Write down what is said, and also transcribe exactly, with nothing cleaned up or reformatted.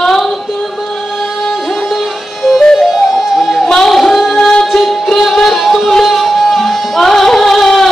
మహాచక్రవర్తుల.